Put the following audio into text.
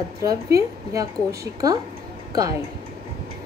द्रव्य या कोशिका काय।